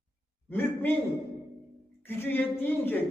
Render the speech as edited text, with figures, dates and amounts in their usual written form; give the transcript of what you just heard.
Mümin gücü yettiğince.